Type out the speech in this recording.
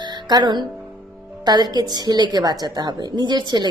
কারণ তাদেরকে ছেলেকে বাঁচাতে হবে, নিজের ছেলে।